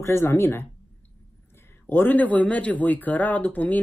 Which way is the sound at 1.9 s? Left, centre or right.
Left.